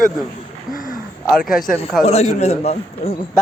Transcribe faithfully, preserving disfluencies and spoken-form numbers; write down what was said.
Arkadaşlarım kahvede oturuyor. Ona gülmedim lan.